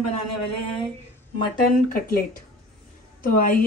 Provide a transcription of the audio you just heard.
बनाने वाले हैं मटन कटलेट। तो आइए।